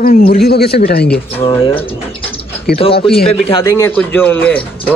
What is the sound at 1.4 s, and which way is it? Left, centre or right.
Speech, centre.